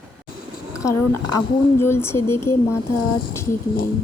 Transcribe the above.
কারণ আগুন জ্বলছে দেখে মাথা আর ঠিক নেই।